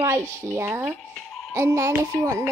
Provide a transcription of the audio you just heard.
Right here. And then if you want